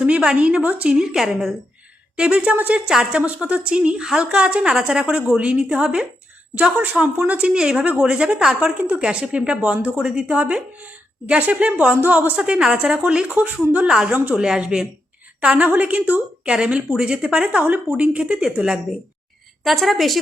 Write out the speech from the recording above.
প্রথমেই বানিয়ে নেব চিনির ক্যারামেল। টেবিল চামচের 4 চামচ মতো চিনি হালকা আঁচে নাড়াচাড়া করে গলিয়ে নিতে হবে। যখন সম্পূর্ণ চিনি এইভাবে গলে যাবে তারপর কিন্তু গ্যাসের ফ্লেমটা বন্ধ করে দিতে হবে। গ্যাসের ফ্লেম বন্ধ অবস্থাতে নাড়াচাড়া করলে খুব সুন্দর লাল রং চলে আসবে। তা না হলে কিন্তু ক্যারামেল পুড়ে যেতে পারে, তাহলে পুডিং খেতে তেতো লাগবে। তাছাড়া বেশি